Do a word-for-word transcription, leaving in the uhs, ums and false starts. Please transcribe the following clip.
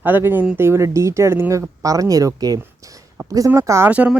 അതൊക്കെ ഞാൻ ഇന്നത്തെ ഈ ഒരു ഡീറ്റെയിൽ നിങ്ങൾക്ക് പറഞ്ഞു തരും. ഓക്കെ, അപ്പോൾ നമ്മളെ കാർ ഷോറൂം.